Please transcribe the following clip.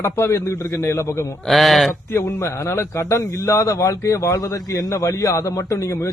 அடப்பாவே இருந்துகிட்டு இருக்கு எல்லா பக்கமும். சத்திய உண்மை. அதனால கடன் இல்லாத வாழ்க்கையை வாழ்வதற்கு என்ன வழியோ அதை மட்டும் நீங்க.